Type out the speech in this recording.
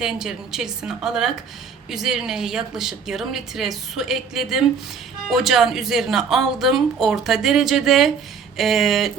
Tencerenin içerisine alarak üzerine yaklaşık yarım litre su ekledim. Ocağın üzerine aldım orta derecede.